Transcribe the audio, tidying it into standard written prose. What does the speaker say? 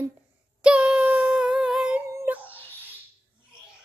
Done.